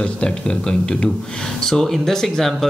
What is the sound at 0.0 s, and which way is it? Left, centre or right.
Speech, left.